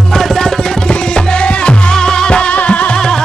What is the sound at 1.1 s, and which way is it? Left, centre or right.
Music, left.